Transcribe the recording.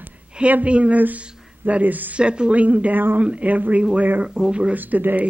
Heaviness that is settling down everywhere over us today.